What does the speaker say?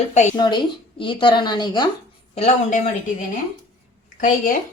ನೋಡಿ, ಈ ಥರ ನಾನೀಗ ಎಲ್ಲ ಉಂಡೆ ಮಾಡಿಟ್ಟಿದ್ದೇನೆ ಕೈಗೆ.